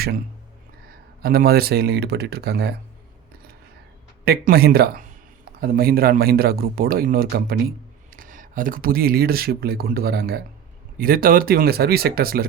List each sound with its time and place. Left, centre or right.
1.2 s speech: right
4.3 s speech: right